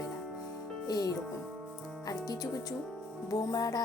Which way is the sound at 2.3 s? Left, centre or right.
Left.